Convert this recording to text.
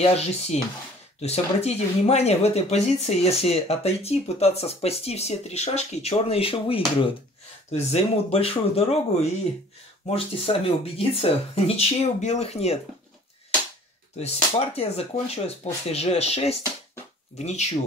G7. То есть обратите внимание, в этой позиции, если отойти, пытаться спасти все три шашки, черные еще выиграют. То есть займут большую дорогу и можете сами убедиться, ничьей у белых нет. То есть партия закончилась после g6 в ничью.